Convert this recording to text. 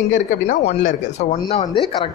எங்கே இருக்குது அப்படின்னா 1ல் இருக்குது. ஸோ 1 தான் வந்து கரெக்ட்.